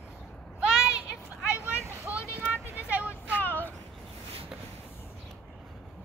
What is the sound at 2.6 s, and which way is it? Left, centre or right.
Vehicle, centre.